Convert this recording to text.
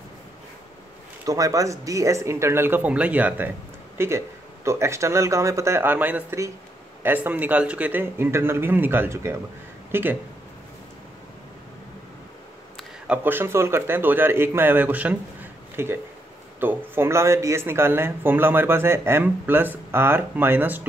तो हमारे पास D S internal का फॉर्मूला ये आता है, ठीक है। तो एक्सटर्नल का हमें पता है R minus 3, S हम निकाल चुके थे, इंटरनल भी हम निकाल चुके हैं अब, ठीक है। अब क्वेश्चन सोल्व करते हैं, 2001 में आया हुआ है क्वेश्चन, ठीक है। तो फॉर्मूला हमें डी एस निकालना है। फॉर्मूला हमारे पास है M plus R minus 2।